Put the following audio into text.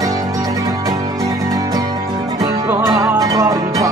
People.